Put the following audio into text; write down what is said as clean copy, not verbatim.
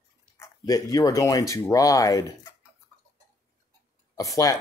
that you are going to ride a flat